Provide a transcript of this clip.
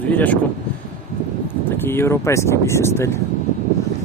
Подвір'ячко. Такий європейський більше стиль.